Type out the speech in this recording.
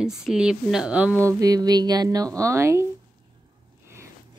Sleep na amo bibi gano oy.